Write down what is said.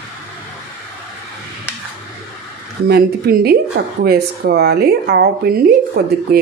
మెంతిపిండి తక్కువ వేసుకోవాలి, ఆవు పిండి కొద్దిగా.